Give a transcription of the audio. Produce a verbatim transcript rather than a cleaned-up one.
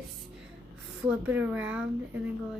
Flip it around and then go like.